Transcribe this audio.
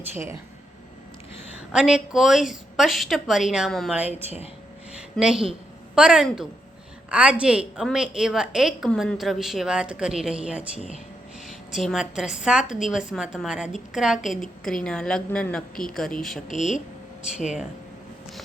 છે અને કોઈ સ્પષ્ટ પરિણામ મળે છે નહીં. પરંતુ આજે અમે એવા એક મંત્ર વિશે વાત કરી રહ્યા છીએ જે માત્ર 7 દિવસમાં તમારા દીકરા કે દીકરીના લગ્ન નક્કી કરી શકે છે.